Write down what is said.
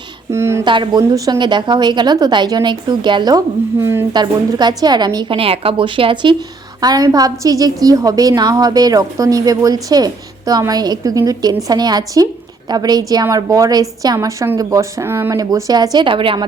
তার বন্ধুর সঙ্গে দেখা হয়ে গেল, তো তাই জন্য একটু গেল তার বন্ধুর কাছে। আর আমি এখানে একা বসে আছি। আর আমি ভাবছি যে কি হবে না হবে, রক্ত নিবে বলছে, তো আমি একটু কিন্তু টেনশানে আছি। তারপরে এই যে আমার বর এসছে আমার সঙ্গে মানে বসে আছে। তারপরে আমার।